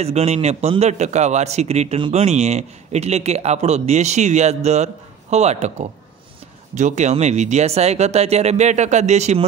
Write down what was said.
ગણીને 15% વાર્ષિક રિટર્ન ગણીએ એટલે કે આપણો દેશી વ્યાજદર 1.25 ટકો. જો કે અમે વિદ્યા સહાયક હતા ત્યારે 2% દેશી.